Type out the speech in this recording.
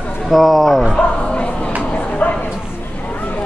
Oh.